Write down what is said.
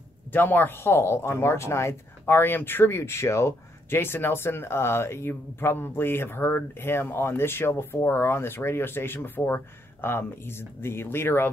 Delmar Hall on March 9th, REM tribute show. Jason Nelson, you probably have heard him on this show before or on this radio station before. He's the leader of